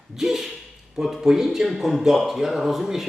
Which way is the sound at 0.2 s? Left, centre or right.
Centre.